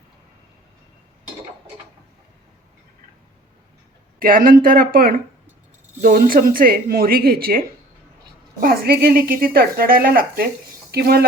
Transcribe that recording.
त्यानंतर आपण 2 चमचे मोहरी घ्यायची आहे. भाजली गेली की ती तडतडायला लागते किंवा.